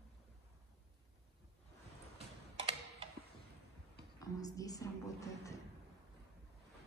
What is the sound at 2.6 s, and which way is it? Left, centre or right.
Tick-tock, centre.